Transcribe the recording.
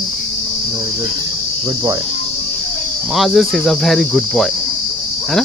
Very good, good boy. Moses is a very good boy, है ना?